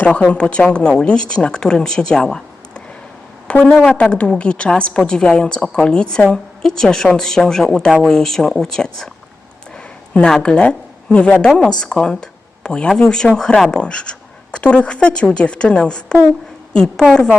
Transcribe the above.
Trochę pociągnął liść, na którym siedziała. Płynęła tak długi czas, podziwiając okolicę i ciesząc się, że udało jej się uciec. Nagle, nie wiadomo skąd, pojawił się chrabąszcz, który chwycił dziewczynę w pół i porwał.